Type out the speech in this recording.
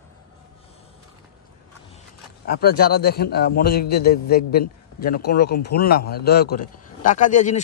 আপনারা যারা দেখেন মনোযোগ দিয়ে দেখবেন যেন কোনো রকম ভুল না হয়, দয়া করে। টাকা দিয়ে জিনিস।